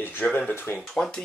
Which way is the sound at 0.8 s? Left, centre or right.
Centre.